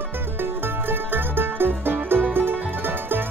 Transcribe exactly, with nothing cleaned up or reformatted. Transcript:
(no speech)